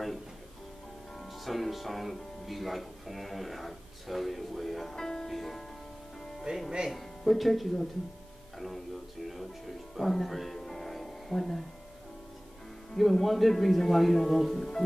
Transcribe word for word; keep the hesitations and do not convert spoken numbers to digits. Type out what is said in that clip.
Some of the songs be like a poem, and I tell it where I feel. Amen. What church you go to? I don't go to no church, but I Why not? pray every night. Why not? Give me one good reason why you don't go to.